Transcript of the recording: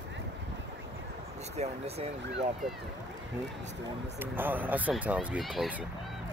You stay on this end or you walk up there? Hmm? You stay on this end? I sometimes get closer.